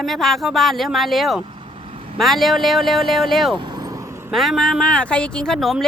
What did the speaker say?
แม่พาเข้าบ้านเร็วมาเร็ว มาเร็วเร็วเร็วเร็วเร็ว มามามาใครจะกินขนมเร็ว